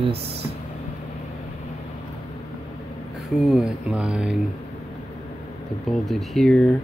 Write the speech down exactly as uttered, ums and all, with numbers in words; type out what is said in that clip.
This coolant line, the bolted here.